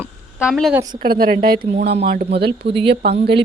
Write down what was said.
தமிழக அரசு கடந்த 2003ஆம் ஆண்டு முதல் புதிய பங்களி.